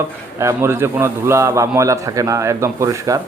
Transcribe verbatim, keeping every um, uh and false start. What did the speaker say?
মরিচে কোনো ধুলা বা ময়লা থাকে না, একদম পরিষ্কার।